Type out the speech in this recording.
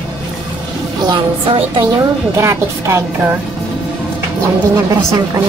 Ayan, so ito yung graphics card ko. Yan, binabrushan ko na.